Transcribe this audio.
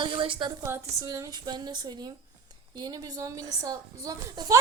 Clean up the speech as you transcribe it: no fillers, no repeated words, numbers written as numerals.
Arkadaşlar, Fatih söylemiş, ben de söyleyeyim. Yeni bir zombini.